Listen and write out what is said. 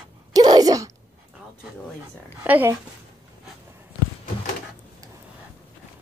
Get the laser. I'll do the laser. Okay.